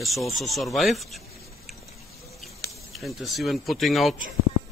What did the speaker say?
Has also survived and is even putting out.